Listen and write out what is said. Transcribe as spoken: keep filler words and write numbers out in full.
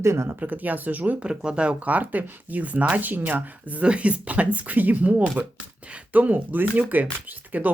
Наприклад, я сижу і перекладаю карти, їх значення з іспанської мови. Тому, близнюки, щось таке довге.